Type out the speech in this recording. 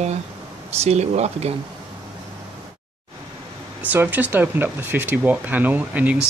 seal it all up again. So I've just opened up the 50 watt panel and you can